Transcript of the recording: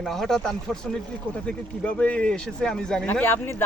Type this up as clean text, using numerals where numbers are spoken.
না, হঠাৎ আনফরচুনেটলি কোথা থেকে কিভাবে এসেছে আমি জানি না। আপনি।